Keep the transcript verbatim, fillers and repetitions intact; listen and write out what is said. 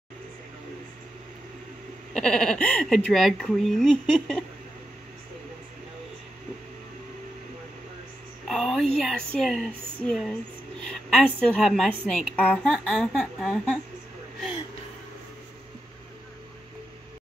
To say the least. A drag queen. Pages worth of statements and notes. One of the first Oh, yes, yes, yes. I still have my snake. Uh-huh, uh-huh, uh-huh.